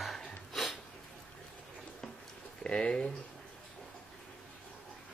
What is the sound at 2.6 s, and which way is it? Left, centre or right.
Speech, centre.